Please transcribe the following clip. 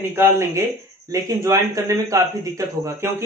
निकाल लेंगे, लेकिन ज्वाइंट करने में काफी दिक्कत होगा, क्योंकि।